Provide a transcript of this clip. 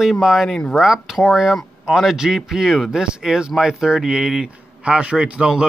Mining Raptoreum on a GPU. This is my 3080. Hash rates don't look